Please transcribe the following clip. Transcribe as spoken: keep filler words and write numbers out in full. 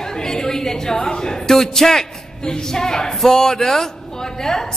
Be doing the job to check to check for the for the.